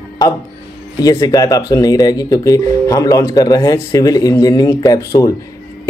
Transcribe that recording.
अब ये शिकायत आपसे नहीं रहेगी, क्योंकि हम लॉन्च कर रहे हैं civil engineering capsule.